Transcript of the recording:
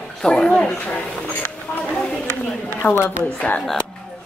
Thor. How lovely is that, though?